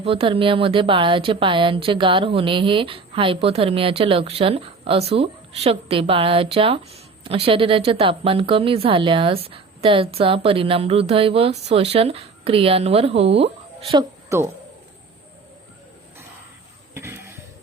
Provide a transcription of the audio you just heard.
हायपोथर्मियामध्ये बाळाचे पायांचे गार होणे हे हायपोथर्मियाचे लक्षण असू शकते. बाळाच्या शरीराचे तापमान कमी झाल्यास त्याचा परिणाम हृदय व श्वसन क्रियांवर होऊ शकतो.